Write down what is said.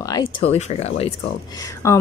I totally forgot what it's called.